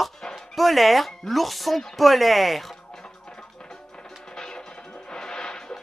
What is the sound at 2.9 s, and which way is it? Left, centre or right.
Music, centre.